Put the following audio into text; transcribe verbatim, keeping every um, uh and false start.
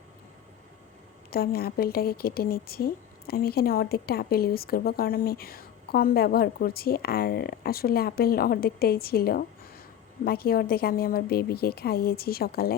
তো আমি আপেলটাকে কেটে নিচ্ছি। আমি এখানে অর্ধেকটা আপেল ইউজ করব, কারণ আমি কম ব্যবহার করছি, আর আসলে আপেল অর্ধেকটাই ছিল, বাকি অর্ধেক আমি আমার বেবিকে খাইয়েছি সকালে।